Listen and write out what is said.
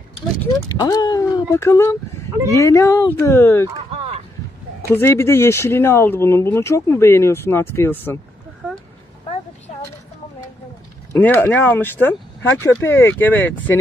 Bakın. Aa, bakalım. Yeni aldık. Kuzey bir de yeşilini aldı bunun. Bunu çok mu beğeniyorsun Hot Wheels'ın? Ben de bir şey almıştım ama evde. Ne almıştın? Ha, köpek, evet. Senin.